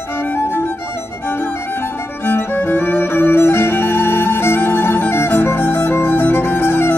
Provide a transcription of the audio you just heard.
(no speech)